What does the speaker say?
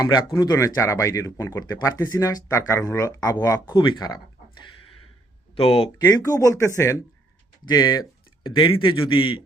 আমরা কোনো ধরনের চারা বাইরে রোপণ করতে পারতেছি না, তার কারণ হলো আবহাওয়া খুবই খারাপ। তো কেউ কেউ বলতেছেন যে দেরিতে যদি